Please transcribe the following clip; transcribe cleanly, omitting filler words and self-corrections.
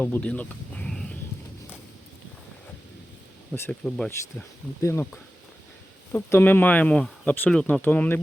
Будинок. Ось як ви бачите, будинок. Тобто ми маємо абсолютно автономний.